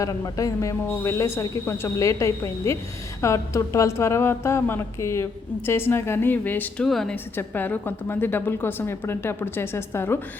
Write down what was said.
అనమాట. ఇది మేము వెళ్ళేసరికి కొంచెం లేట్ అయిపోయింది. 12 తర్వాత మనకి చేసినా కానీ వేస్ట్ అనేసి చెప్పారు. కొంతమంది డబ్బుల కోసం ఎప్పుడంటే అప్పుడు చేసేస్తారు.